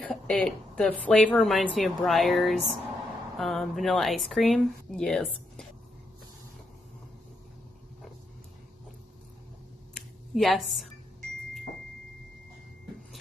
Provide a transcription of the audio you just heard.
The flavor reminds me of Breyers vanilla ice cream. Yes. Yes.